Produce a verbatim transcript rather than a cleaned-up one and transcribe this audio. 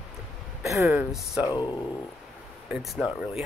So it's not really